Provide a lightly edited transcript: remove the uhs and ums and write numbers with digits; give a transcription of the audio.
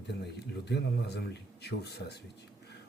Єдина людина на землі чи у всесвіті.